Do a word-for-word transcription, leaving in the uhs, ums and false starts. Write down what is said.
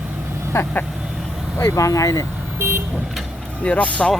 เฮ้ยมาไงเนี่ย นี่ล็อกเสา